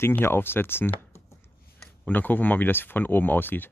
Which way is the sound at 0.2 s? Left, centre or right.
Left.